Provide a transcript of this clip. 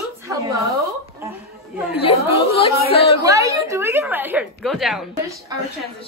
Hello? Yeah. Your boob looks so good. Why are you doing it right here? Go down. Our transition.